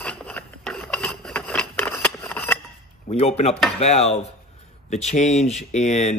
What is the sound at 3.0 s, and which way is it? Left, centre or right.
Speech, left.